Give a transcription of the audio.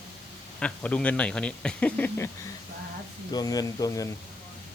อ่ะขอดูเงินหน่อยคราวนี้ ตัวเงินตัวเงิน